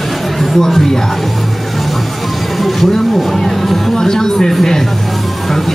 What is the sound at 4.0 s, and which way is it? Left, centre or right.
Speech, centre.